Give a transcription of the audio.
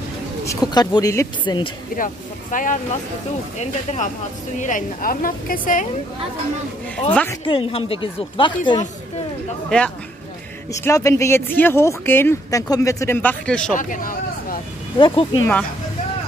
Ich gucke gerade, wo die Lips sind. Wir haben vor 2 Jahren was gesucht. Entweder hast du hier einen Arnab gesehen. Wachteln haben wir gesucht. Wachteln. Ja. Ich glaube, wenn wir jetzt hier hochgehen, dann kommen wir zu dem Wachtelshop. Ja, genau, das war's. Wir gucken mal.